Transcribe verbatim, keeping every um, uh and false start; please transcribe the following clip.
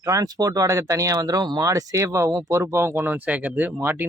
Transport வாடகை தனியாக வந்துடும். மாடு சேஃபாகவும் பொறுப்பாகவும் கொண்டு வந்து சேர்க்கறது மாட்டின்.